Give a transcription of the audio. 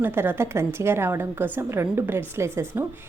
తర్వాత క్రంచిగా రావడం కోసం 2 బ్రెడ్ స్లైసెస్ను